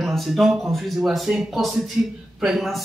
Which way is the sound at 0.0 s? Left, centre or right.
Centre.